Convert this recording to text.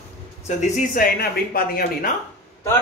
So this is என்ன அப்படின்னு பார்த்தீங்க அப்படின்னா.